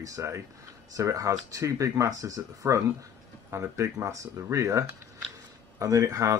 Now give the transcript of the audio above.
We say. So it has two big masses at the front and a big mass at the rear, and then it has